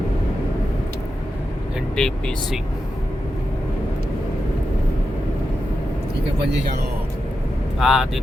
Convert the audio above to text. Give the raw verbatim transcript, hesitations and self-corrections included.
NTPC. ఇక్కడ పని చేశాను. దీని.